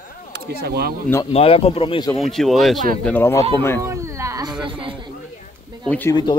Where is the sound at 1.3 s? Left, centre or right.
Left.